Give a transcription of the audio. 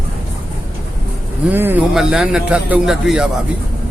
ဟိုမှာလမ်းနှစ်ထပ်သုံးထပ်တွေ့ရပါပြီ။